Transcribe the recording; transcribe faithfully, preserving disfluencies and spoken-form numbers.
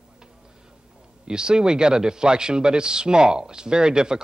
You see we get a deflection, but it's small. It's very difficult.